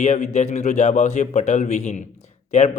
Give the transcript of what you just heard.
વિદ્યાર્થી મિત્રો, જવાબ આવશે પટલ વિહીન. ત્યાર.